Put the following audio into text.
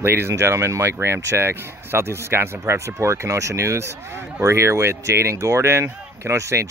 Ladies and gentlemen, Mike Ramczyk, Southeast Wisconsin Prep Support, Kenosha News. We're here with Jaden Gordon, Kenosha St.